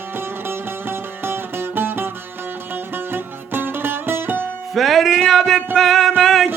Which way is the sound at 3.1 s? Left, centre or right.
Right.